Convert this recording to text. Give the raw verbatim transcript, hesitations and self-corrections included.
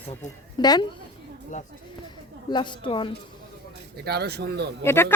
দেন last one. এটা আরো সুন্দর। এটা।